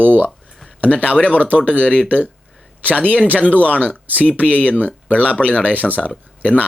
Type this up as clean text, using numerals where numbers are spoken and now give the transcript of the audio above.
പോവുക. എന്നിട്ട് അവരെ പുറത്തോട്ട് കയറിയിട്ട് ചതിയൻ ചന്തുവാണ് CPI എന്ന് വെള്ളാപ്പള്ളി നടേശൻ സാറ് എന്ന്.